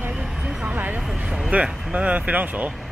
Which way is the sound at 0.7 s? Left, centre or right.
Right.